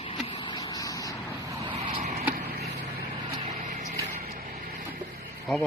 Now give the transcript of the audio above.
พอ